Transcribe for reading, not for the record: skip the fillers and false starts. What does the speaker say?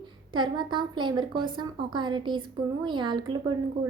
తర్వాత ఫ్లేవర్ కోసం ఒక అర టీ స్పూను యాలకుల పొడిని కూడా.